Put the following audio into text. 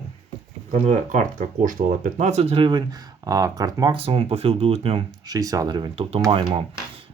Картка коштувала 15 гривень, а карт максимум по філбюлетню 60 гривень. Тобто маємо.